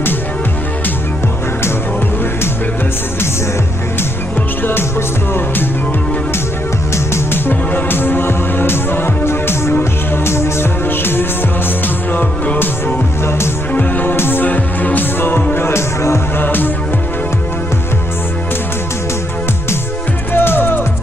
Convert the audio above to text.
Ona ga voli 57. Možda po stoti put. Ona plave pamti prošlost i sve doživi strasno mnogo puta pri belom svetlu svoga ekrana.